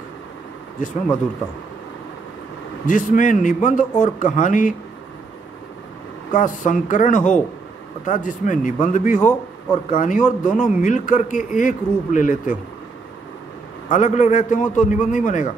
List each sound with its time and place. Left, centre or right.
2.9 s speech: left
6.3 s speech: left
13.8 s speech: left